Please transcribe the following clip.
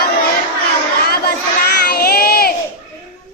वर कावळा बसला आहे.